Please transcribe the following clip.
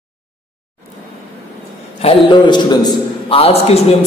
Hello students, आज के इस वीडियो में।